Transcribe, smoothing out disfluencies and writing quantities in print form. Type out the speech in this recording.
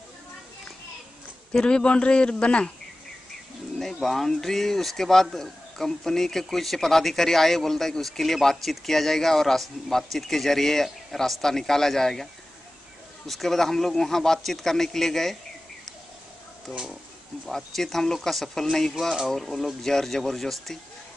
फिर भी बाउंड्री बना? नहीं, बाउंड्री उसके बाद कंपनी के कुछ पदाधिकारी आए, बोलता है कि उसके लिए बातचीत किया जाएगा और बातचीत के जरिए रास्ता निकाला जाएगा। उसके बाद हम लोग वहाँ बातचीत करने के लिए गए तो बातचीत हम लोग का सफल नहीं हुआ और वो लोग जर जबरदस्ती।